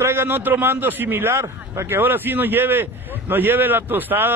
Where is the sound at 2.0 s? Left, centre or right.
Right.